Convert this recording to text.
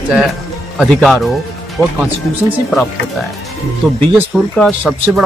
चाहे अधिकार हो, वो कॉन्स्टिट्यूशन से प्राप्त होता है। तो BS4 का सबसे बड़ा।